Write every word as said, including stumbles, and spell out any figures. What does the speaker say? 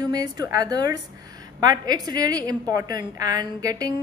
To others, but it's really important, and getting